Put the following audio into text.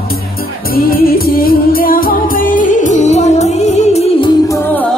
历经了悲欢离合。